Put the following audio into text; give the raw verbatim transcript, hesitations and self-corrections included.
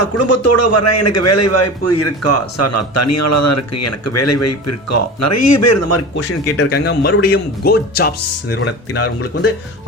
குடும்பத்தோட வரேன், எனக்கு வேலை வாய்ப்பு இருக்கா சார்? நான் தனியாளாக தான் இருக்கேன், எனக்கு வேலை வாய்ப்பு இருக்கா? நிறைய பேர் இந்த மாதிரி கொஷின் கேட்டிருக்காங்க. மறுபடியும் கோ ஜாப்ஸ் நிறுவனத்தினார் உங்களுக்கு வந்து.